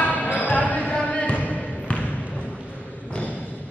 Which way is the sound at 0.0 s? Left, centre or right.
Left.